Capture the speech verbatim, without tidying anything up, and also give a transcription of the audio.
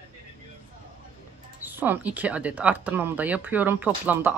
Son iki adet arttırmamı da yapıyorum. Toplamda